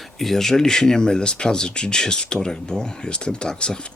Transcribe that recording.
I jeżeli się nie mylę, sprawdzę, czy dzisiaj jest wtorek, bo jestem tak, za